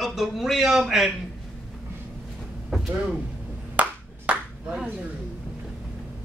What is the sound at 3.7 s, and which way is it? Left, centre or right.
Ping, right.